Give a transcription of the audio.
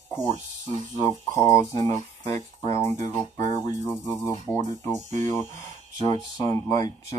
Courses of cause and effects, bounded of barriers of the border to build. Judge sunlight.